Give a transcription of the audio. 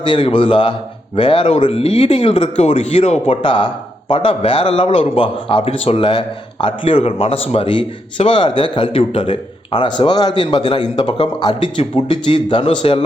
சிவகார்த்திகேயனுக்கு பதிலாக வேற ஒரு லீடிங்கில் இருக்க ஒரு ஹீரோவை போட்டால் படம் வேற லெவலில் வரும்பா அப்படின்னு சொல்ல அட்லி அவர்கள் மனசு மாதிரி சிவகார்த்திகேயனை கழட்டி விட்டார். ஆனால் சிவகார்த்திகேயன் பார்த்தீங்கன்னா இந்த பக்கம் அடித்து பிடிச்சி தனுஷ்.